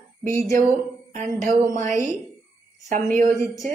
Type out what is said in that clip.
ബീജവും അണ്ഡവുമായി സംയോജിച്ച്.